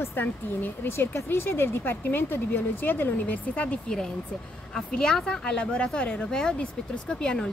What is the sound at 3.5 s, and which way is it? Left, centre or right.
Speech, left.